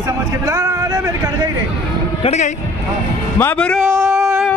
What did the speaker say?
समझ के पिला, अरे मेरी कट गई रे, कट गई। मबरूक।